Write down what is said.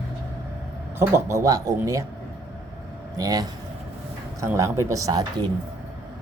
เขาบอกมาว่าองค์เนี้ย เนี่ย ข้างหลังเป็นภาษาจีน